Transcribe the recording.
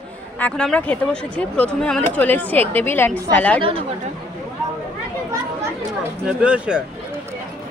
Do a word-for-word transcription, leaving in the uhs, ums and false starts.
এখন আমরা খেতে বসেছি। প্রথমে আমাদের চলে এসেছে egg devil and salad.